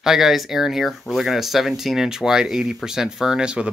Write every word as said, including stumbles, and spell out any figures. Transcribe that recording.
Hi guys, Aaron here. We're looking at a seventeen inch wide eighty percent furnace with a